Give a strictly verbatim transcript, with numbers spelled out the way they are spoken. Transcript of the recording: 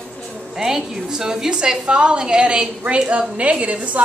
Thank you. So if you say falling at a rate of negative, it's